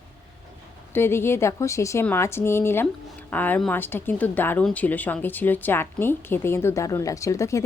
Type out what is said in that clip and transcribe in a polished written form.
তো এদিকে দেখো শেষে মাছ নিয়ে নিলাম, আর মাছটা কিন্তু দারুণ ছিল, সঙ্গে ছিল চাটনি, খেতে কিন্তু দারুণ লাগছিল। তো খেতে।